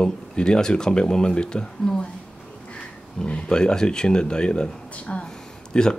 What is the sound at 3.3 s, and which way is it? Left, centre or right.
Speech, left.